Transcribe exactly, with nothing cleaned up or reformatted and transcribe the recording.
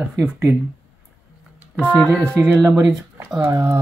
Fifteen. The serial, serial number is uh,